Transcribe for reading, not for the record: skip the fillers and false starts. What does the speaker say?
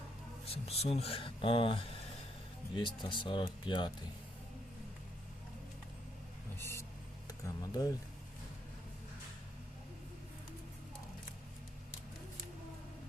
Samsung A245. Ось така модель.